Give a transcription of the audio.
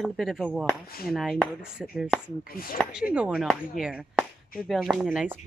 Little bit of a walk, and I noticed that there's some construction going on here. They're building a nice